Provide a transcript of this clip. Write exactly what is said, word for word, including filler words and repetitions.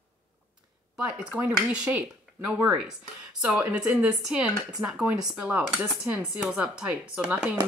But it's going to reshape, no worries. So, and it's in this tin, it's not going to spill out. This tin seals up tight, so nothing